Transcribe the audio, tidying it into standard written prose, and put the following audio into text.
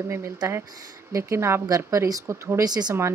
में मिलता है, लेकिन आप घर पर इसको थोड़े से सामान।